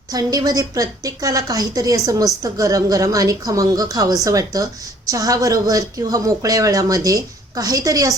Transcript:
थंडीमध्ये प्रत्येकाला काहीतरी असं मस्त गरम गरम आणि खमंग खावंसं वाटतं. चहाबरोबर किंवा मोकळ्या वेळामध्ये काहीतरी असं.